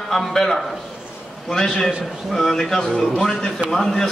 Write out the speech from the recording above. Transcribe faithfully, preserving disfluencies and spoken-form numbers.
And Belarus. Понеже а, не казахме отборите, Финландия.